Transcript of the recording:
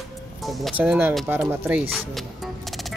So, binuksan na namin para matrace.